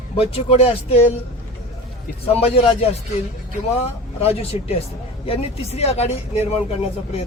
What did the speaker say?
बच्चू कडू असतील, संभाजीराजे असतील किंवा राजू शेट्टी असतील, यांनी तिसरी आघाडी निर्माण करण्याचा प्रयत्न.